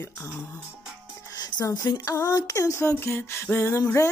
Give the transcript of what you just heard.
You are something I can't forget when I'm ready.